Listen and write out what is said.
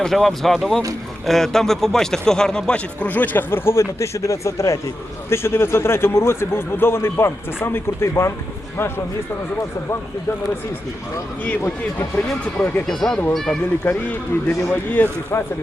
Я вже вам згадував. Там ви побачите, хто гарно бачить, в кружочках Верховина 1903. В 1903 році був збудований банк. Це самий крутий банк нашого міста, називався Банк Південно-Російський. І оті підприємці, про яких я згадував, там і лікарі, і деревоєд, і хацелі.